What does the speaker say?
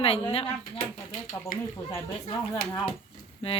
ไหนเนาะ ย่ำใส่เบ็ดก็บ่มีผู้ใส่เบ็ดน้องเฮือนเฮา แม่